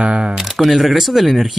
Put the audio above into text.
Con el regreso de la energía.